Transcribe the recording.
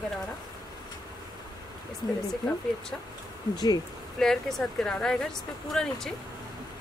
गरारा इस तरह से काफी अच्छा जी फ्लेयर के साथ गरारा आएगा, जिसपे पूरा नीचे।